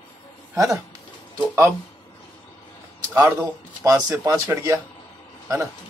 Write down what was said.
है ना। तो अब काट दो, 5 से 5 कट गया, है ना।